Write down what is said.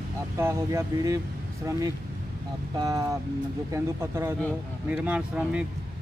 आपका हो गया बीड़ी श्रमिक, आपका जो केंदुपत्र जो निर्माण श्रमिक।